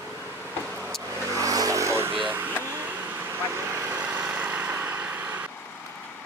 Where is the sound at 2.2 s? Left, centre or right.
Right.